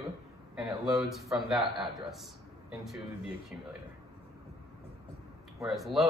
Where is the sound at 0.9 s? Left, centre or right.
Centre.